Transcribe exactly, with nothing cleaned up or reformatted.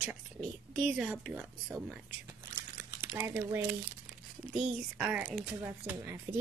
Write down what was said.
Trust me, these will help you out so much. By the way, these are interrupting my video.